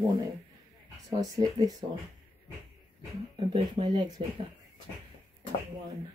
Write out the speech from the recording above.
Want to. So I slipped this on and both my legs went down one.